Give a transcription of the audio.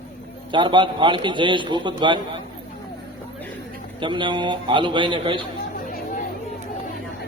ત્યારબાદ ફાળકી જયેશ ભૂપતભાઈ, તેમને હું હાલુભાઈને કહીશ.